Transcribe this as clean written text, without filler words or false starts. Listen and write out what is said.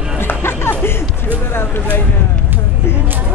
त्यो त राम्रो छैन।